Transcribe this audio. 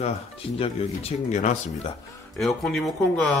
진작 여기 챙겨놨습니다. 에어컨 리모컨과.